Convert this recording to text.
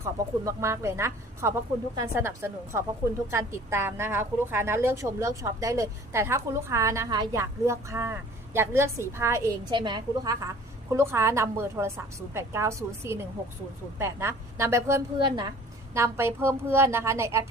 ขอบพระคุณมากๆเลยนะ ขอบพระคุณทุกการสนับสนุน ขอบพระคุณทุกการติดตามนะคะ คุณลูกค้านะเลือกชมเลือกช็อปได้เลย แต่ถ้าคุณลูกค้านะคะ อยากเลือกผ้า อยากเลือกสีผ้าเองใช่ไหมคุณลูกค้าคะคุณลูกค้านำเบอร์โทรศัพท์ 0890416008 นะนำไปเพิ่มเพื่อนนะนำไปเพิ่มเพื่อนนะคะในแอป